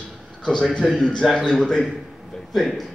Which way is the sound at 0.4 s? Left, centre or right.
Centre.